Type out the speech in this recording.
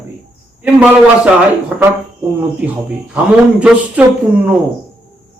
প্রেম ভালোবাসায় হঠাৎ উন্নতি হবে। সামঞ্জস্যপূর্ণ।